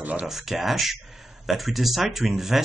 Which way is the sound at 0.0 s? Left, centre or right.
Right.